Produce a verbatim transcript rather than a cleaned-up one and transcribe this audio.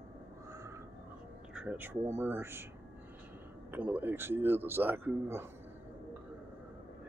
The Transformers, Gundam Exia, the Zaku.